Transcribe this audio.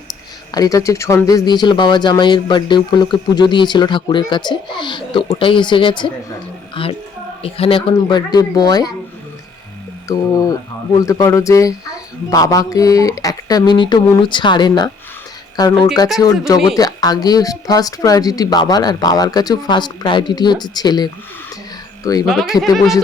আর এটা হচ্ছে সন্দেশ দিয়েছিল বাবা, জামাইয়ের বার্থডে উপলক্ষে পুজো দিয়েছিল ঠাকুরের কাছে, তো ওটাই এসে গেছে। আর এখানে এখন বার্থডে বয়, তো বলতে পারো যে বাবাকে একটা মিনিটও মনু ছাড়ে না, কারণ ওর কাছে ওর জগতে আগে ফার্স্ট প্রায়োরিটি বাবার, আর বাবার কাছেও ফার্স্ট প্রায়োরিটি হচ্ছে ছেলের। তো এইভাবে খেতে বসে।